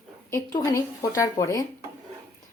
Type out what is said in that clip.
একটুখানি ফোটার পরে।